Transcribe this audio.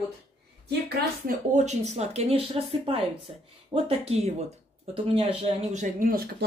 Вот те красные очень сладкие, они аж рассыпаются. Вот такие вот. Вот у меня же они уже немножко.